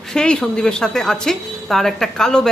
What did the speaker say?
সেই সন্দীপের সাথে আছে, তার একটা কালো।